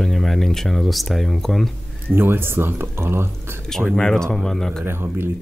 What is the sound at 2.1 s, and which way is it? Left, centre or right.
Speech, right.